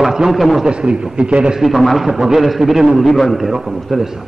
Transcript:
Relación que hemos descrito y que he descrito mal se podría describir en un libro entero, como ustedes saben.